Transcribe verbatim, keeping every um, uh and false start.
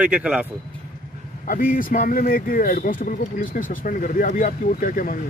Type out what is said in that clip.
के खिलाफ। अभी इस मामले में एक हेड कांस्टेबल को पुलिस ने सस्पेंड कर दिया। अभी आपकी और क्या क्या मांगे?